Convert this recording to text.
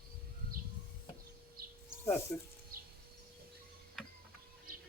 Artık.